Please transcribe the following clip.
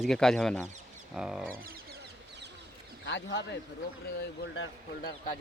আজকে কাজ হবে না? ও। কাজ হবে, ফের ওপরে ওই বোল্ডার ফোল্ডার কাজ।